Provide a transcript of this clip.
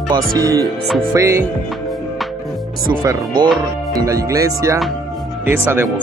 Así su fe, su fervor en la iglesia, esa devoción.